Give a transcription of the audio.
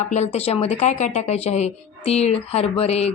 आपल्याला त्याच्यामध्ये काय काय टाकायचे आहे? तीळ, हरभरे.